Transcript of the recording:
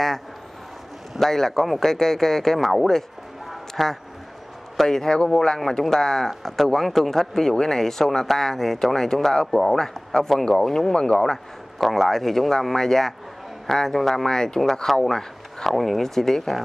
Đây là có một cái mẫu đi ha, tùy theo cái vô lăng mà chúng ta tư vấn tương thích. Ví dụ cái này Sonata thì chỗ này chúng ta ốp gỗ nè, ốp vân gỗ, nhúng vân gỗ nè, còn lại thì chúng ta may da ha, chúng ta may, chúng ta khâu nè, khâu những cái chi tiết.